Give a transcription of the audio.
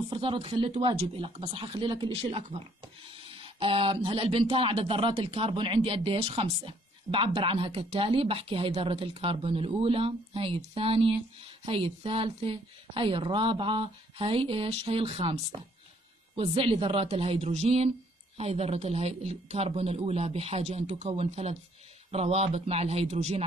المفترض خليته واجب لك، بس حخلي لك الإشي الأكبر. هلا البنتان عدد ذرات الكربون عندي قديش؟ 5. بعبر عنها كالتالي، بحكي هاي ذرة الكربون الأولى، هاي الثانية، هاي الثالثة، هاي الرابعة، هاي إيش؟ هاي الخامسة. وزع لي ذرات الهيدروجين. هاي ذرة الكربون الأولى بحاجة أن تكون 3 روابط مع الهيدروجين.